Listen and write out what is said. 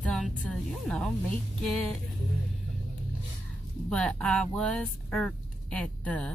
Them to, you know, make it. But I was irked at the